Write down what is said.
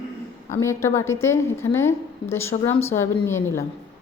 আমি একটা বাটিতে এখানে 150 গ্রাম সয়াবিন নিয়ে নিলাম।